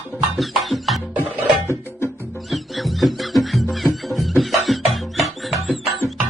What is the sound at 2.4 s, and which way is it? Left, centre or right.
Music, centre.